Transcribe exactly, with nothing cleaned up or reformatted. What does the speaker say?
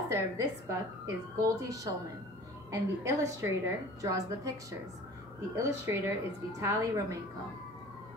Author of this book is Goldie Shulman, and the illustrator draws the pictures. The illustrator is Vitaly Romanko.